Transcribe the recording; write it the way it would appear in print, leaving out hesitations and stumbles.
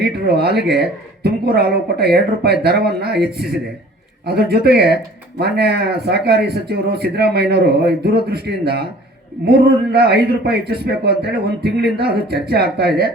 Litre ಹಾಲಿಗೆ ತುಮಕೂರು ಹಾಲು ಒಕ್ಕೂಟ 2 ರೂಪಾಯಿ ದರವನ್ನು ಹೆಚ್ಚಿಸಿದೆ. ಅದರ ಜೊತೆಗೆ ಮಾನ್ಯ ಸಹಕಾರಿ ಸಚಿವರು ಸಿದ್ದರಾಮಯ್ಯನವರು ದೂರದೃಷ್ಟಿಯಿಂದ 3ರಿಂದ 5 ರೂಪಾಯಿ ಹೆಚ್ಚಿಸಬೇಕು ಅಂತೇಳಿ ಒಂದು ತಿಂಗಳಿಂದ ಅದು ಚರ್ಚೆ ಆಗ್ತಾ ಇದೆ.